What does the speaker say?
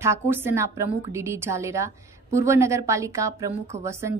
ઠાકોર સેના પ્રમુખ ડીડી જાલેરા, પૂર્વ નગરપાલિકા પ્રમુખ વસંત.